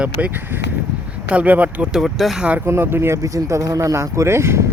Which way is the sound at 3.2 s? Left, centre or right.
Right.